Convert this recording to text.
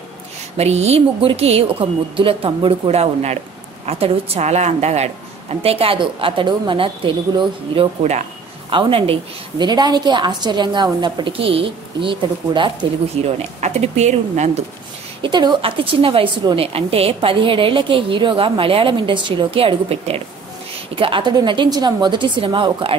మరి ఈ ముగ్గురికి ఒక ముద్దుల తమ్ముడు కూడా ఉన్నాడు. అతడు చాలా అందగాడు. అంతేకాదు, అతడు మన తెలుగులో హీరో కూడా. అవునండి, వినడానికే ఆశ్చర్యంగా ఉన్నప్పటికీ ఇతడు కూడా తెలుగు హీరోనే. అతడి పేరు నందు. ఇతడు అతి చిన్న వయసులోనే, అంటే 17 ఏళ్లకే హీరోగా మలయాళం ఇండస్ట్రీలోకి అడుగుపెట్టాడు. ఇక అతడు నటించిన మొదటి సినిమా ఒక